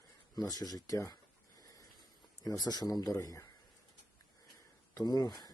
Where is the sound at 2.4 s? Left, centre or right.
Left.